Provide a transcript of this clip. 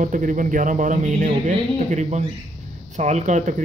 तकरीबन 11-12 महीने हो गए, तकरीबन साल का।